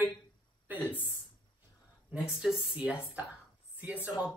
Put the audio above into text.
Quick pills. Next is siesta. Siesta बहुत।